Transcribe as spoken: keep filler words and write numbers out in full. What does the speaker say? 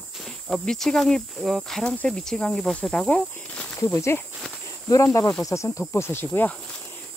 어, 미치광이, 어, 가랑색 미치광이 버섯하고 그 뭐지? 노란 다발버섯은 독버섯이고요.